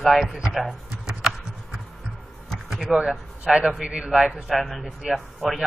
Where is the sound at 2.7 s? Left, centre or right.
Centre.